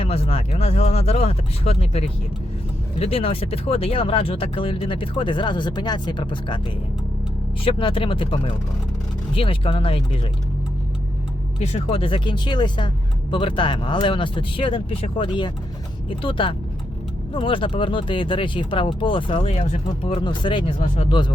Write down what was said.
Знаки. У нас головна дорога та пішохідний перехід. Людина ось підходить, я вам раджу так, коли людина підходить, зразу зупинятися і пропускати її, щоб не отримати помилку. Жіночка, вона навіть біжить. Пішоходи закінчилися, повертаємо. Але у нас тут ще один пішохід є. І тут, ну, можна повернути, до речі, і в праву полосу, але я вже повернув середню, з вашого дозволу.